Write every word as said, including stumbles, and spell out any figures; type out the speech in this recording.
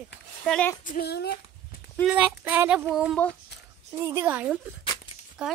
ഇവിടെ മീന് ഇന്നലെ നേരെ പോകുമ്പോൾ ഇത് കാണും.